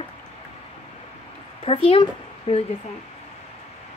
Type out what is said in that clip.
Perfume, really good thing.